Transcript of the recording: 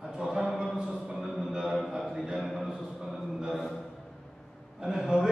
આ ચોથા નંબરનું સંસ્પંદન બંધારણ, આ ત્રીજા નંબરનું સંસ્પંદન બંધારણ. અને હવે